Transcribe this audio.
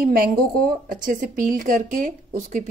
mango को अच्छे से पील करके उसके